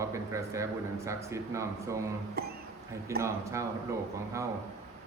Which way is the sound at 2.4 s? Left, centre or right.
Right.